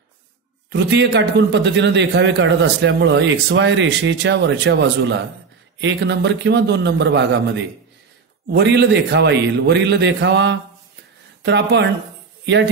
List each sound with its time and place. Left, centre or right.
0.7 s a man's voice: right
8.5 s a man's voice: right